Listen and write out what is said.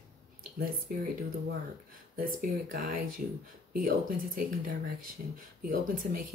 Let spirit do the work. Let spirit guide you. Be open to taking direction. Be open to making